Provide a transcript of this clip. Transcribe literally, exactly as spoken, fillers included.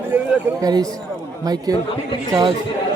Paris, Michael, Charles.